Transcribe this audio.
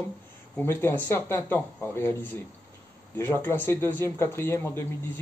Vous mettez un certain temps à réaliser. Déjà classé 2e, 4e en 2018.